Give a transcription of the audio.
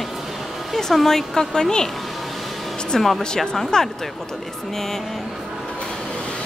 でその一角にひつまぶし屋さんがあるということですね。